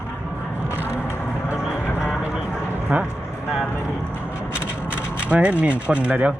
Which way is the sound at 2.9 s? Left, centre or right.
Centre.